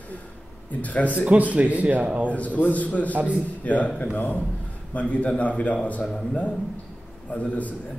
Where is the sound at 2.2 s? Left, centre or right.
Left.